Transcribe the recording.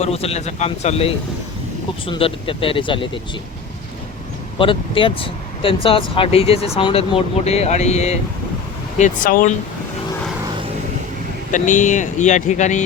उचलण्याचं काम चाललंय. खूप सुंदररित्या तयारी चालली आहे त्यांची. परत त्यांचाच हा डीजेचे साऊंड आहेत मोठमोठे आणि हे साऊंड त्यांनी या ठिकाणी.